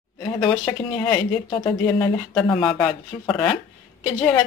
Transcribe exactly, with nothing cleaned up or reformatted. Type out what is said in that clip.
هذا هو الشكل النهائي ديال البطاطا ديالنا اللي حضرنا مع بعض في الفران. كتجي على.